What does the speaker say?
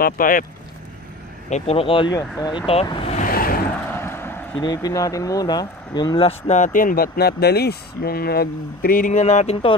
Papa F. Kay Puro Colio. So ito, silipin natin muna yung last natin but not the least. Yung nag-training na natin to.